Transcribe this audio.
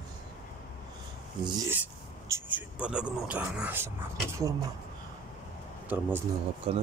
Здесь чуть-чуть подогнута она, сама платформа. Тормозная лапка на